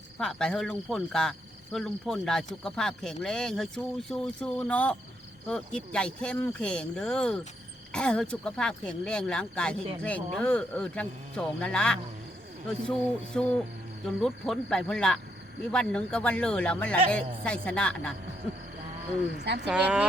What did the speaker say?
ฝากไปเฮอลุงพลกะเฮอลุงพลได้สุขภาพแข็งแรง เฮอสู้สู้สู้เนาะ เฮอจิตใจเข้มแข็งเด้อ เฮอสุขภาพแข็งแรง ร่างกายแข็งแรงเด้อ ทั้งสองนั่นละ เฮอสู้สู้จนหลุดพ้นไปพุ้นละ มีวันหนึ่งก็วันเลอแล้วมันละได้ชัยชนะนะ 31 นี่